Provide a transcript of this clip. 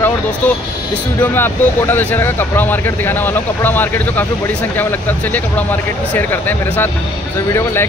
और दोस्तों इस वीडियो में आपको कोटा दशहरा का कपड़ा मार्केट दिखाने वाला हूँ। कपड़ा मार्केट जो काफ़ी बड़ी संख्या में लगता है। चलिए कपड़ा मार्केट की शेयर करते हैं मेरे साथ। तो वीडियो को लाइक।